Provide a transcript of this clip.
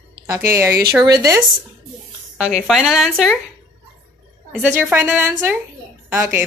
Okay, are you sure with this? Yes. Okay, final answer? Is that your final answer? Yes. Okay.